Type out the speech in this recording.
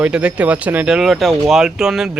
এটা দেখতে পাচ্ছেন, এটা হলো একটা ওয়ালটনের।